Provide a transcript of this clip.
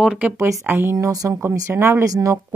Porque pues ahí no son comisionables, no.